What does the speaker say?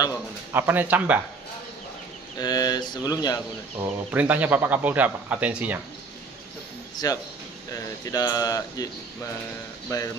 Apa nih cambah? Sebelumnya, Komandan. Oh, perintahnya Bapak Kapolda apa? Atensinya? Siap. Tidak bayar.